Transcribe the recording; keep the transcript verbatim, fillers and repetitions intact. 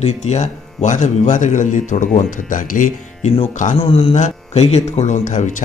ರೀತಿಯ ವಾದ ವಿವಾದಗಳಲ್ಲಿ ತೊಡಗುವಂಥದ್ದಾಗಲಿ, ಇನ್ನು ಕಾನೂನನ್ನು ಕೈಗೆತ್ತಿಕೊಳ್ಳುವಂತಹ ವಿಚಾರ.